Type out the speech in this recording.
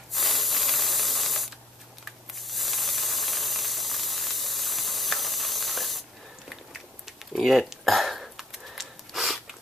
Eat it.